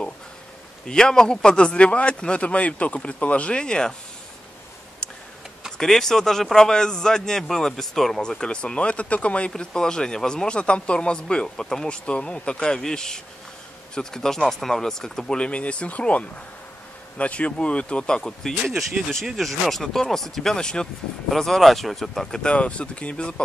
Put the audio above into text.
Я могу подозревать, но это мои только предположения. Скорее всего, даже правое заднее было без тормоза колесо, но это только мои предположения. Возможно, там тормоз был, потому что, ну, такая вещь все-таки должна останавливаться как-то более-менее синхронно. Иначе ее будет вот так вот. Ты едешь, едешь, едешь, жмешь на тормоз, и тебя начнет разворачивать вот так. Это все-таки небезопасно.